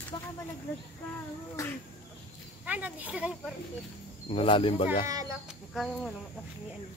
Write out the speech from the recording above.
Baka malaglag ka. Oh. Ah, nandito kayo porket. Malalim baga. Ano? Kaya mo, no?